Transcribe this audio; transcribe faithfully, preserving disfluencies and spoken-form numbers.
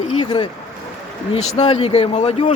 Ігри. Нічна ліга і молодіж.